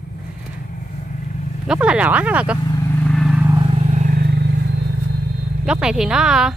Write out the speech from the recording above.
Gốc là đỏ hả bà con. Gốc này thì nó.